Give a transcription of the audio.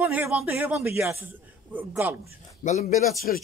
Heyvanda heyvan da yiyəsiz qalmır. Müəllim, belə çıxır.